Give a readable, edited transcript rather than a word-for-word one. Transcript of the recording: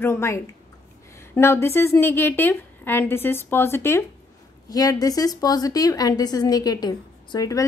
Bromide. Now this is negative and this is positive. Here this is positive and this is negative. So it will